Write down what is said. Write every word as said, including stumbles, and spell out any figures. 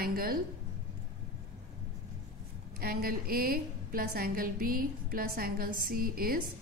Angle, angle A plus angle B plus angle C is.